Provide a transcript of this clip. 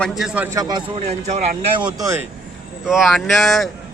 25 वर्षापासून यांच्यावर अन्याय होतोय, तो अन्याय.